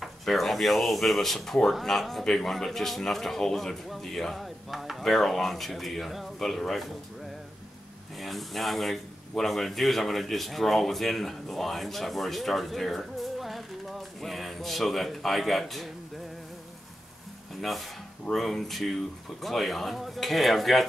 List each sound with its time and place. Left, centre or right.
0.2 s speech: centre
8.2 s speech: centre
17.6 s speech: centre